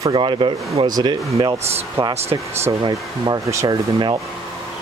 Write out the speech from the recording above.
Forgot about was that it melts plastic, so my marker started to melt.